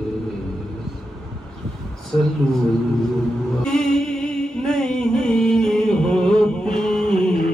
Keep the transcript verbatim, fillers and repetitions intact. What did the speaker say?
सल्लू नहीं होती।